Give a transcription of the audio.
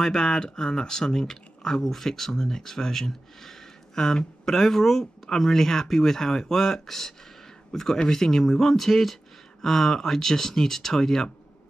My bad, and that's something I will fix on the next version. But overall, I'm really happy with how it works. We've got everything in we wanted. I just need to tidy up.